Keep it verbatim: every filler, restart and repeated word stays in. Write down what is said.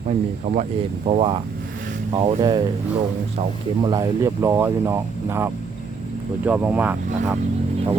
ไม่มีคำว่าเอ็นเพราะว่า เขาได้ลงเสาเข็มอะไรเรียบร้อยพี่น้องนะครับ สุดยอดมากๆนะครับ